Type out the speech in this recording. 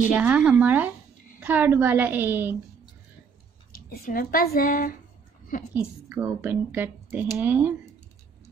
ये रहा हमारा थर्ड वाला एग। इसमें पज है। इसको ओपन करते हैं।